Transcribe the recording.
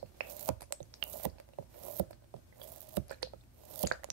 (no speech)